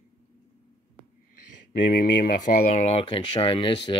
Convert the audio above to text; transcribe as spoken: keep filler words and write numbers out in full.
Maybe me and my father-in-law can shine this up.